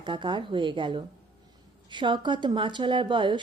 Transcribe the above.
একাকার হয়ে গেল। শওকত মাচলার বয়স।